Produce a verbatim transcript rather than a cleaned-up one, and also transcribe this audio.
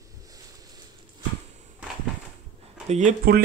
तो ये फुल।